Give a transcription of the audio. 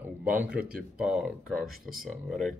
U bankrot je pao, kao što sam rekao,